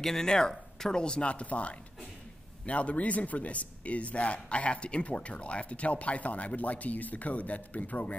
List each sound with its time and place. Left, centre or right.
0.0 s a man's voice: centre; by 8.2 s left